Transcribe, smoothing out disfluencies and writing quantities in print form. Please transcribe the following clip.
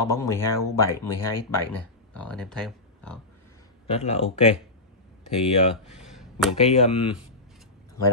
Bóng 12U7, 12X7 này. Đó, anh em thấy không? Đó, rất là ok. Thì những cái ngoài.